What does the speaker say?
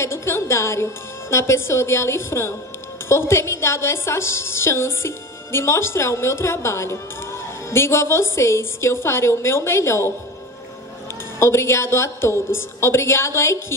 Educandário, na pessoa de Alifran, por ter me dado essa chance de mostrar o meu trabalho. Digo a vocês que eu farei o meu melhor. Obrigado a todos. Obrigado à equipe.